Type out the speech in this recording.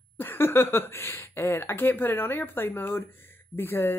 And I can't put it on airplane mode because